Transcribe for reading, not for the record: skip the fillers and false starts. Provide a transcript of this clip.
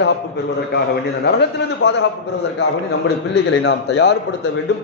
பாதுகாப்பு பெறுவதற்காக வேண்டி, இந்த நரகத்திலிருந்து பாதுகாப்பு பெறுவதற்காக வேண்டி நம்முடைய பிள்ளைகளை நாம் தயார்படுத்த வேண்டும்.